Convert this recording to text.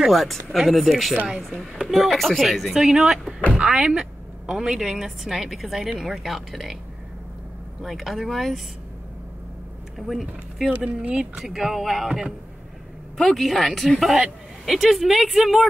Somewhat of an addiction. Exercising. We're exercising. Okay, so you know what? I'm only doing this tonight because I didn't work out today. Like, otherwise, I wouldn't feel the need to go out and pokey hunt, but it just makes it more